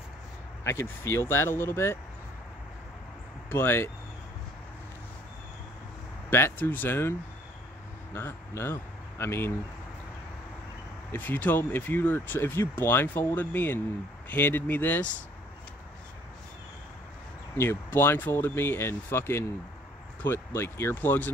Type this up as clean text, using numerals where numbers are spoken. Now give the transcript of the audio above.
I can feel that a little bit, but bat through zone, not, no. I mean, if you told me, if you blindfolded me and handed me this, you know, blindfolded me and fucking put like earplugs in.